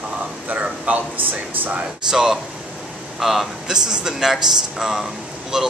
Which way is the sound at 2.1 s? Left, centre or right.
Centre.